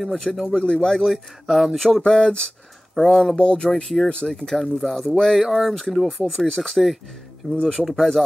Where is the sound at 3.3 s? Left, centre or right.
Left.